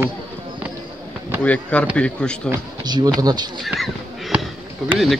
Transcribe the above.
Овие карпи кои што живот значат. Па види,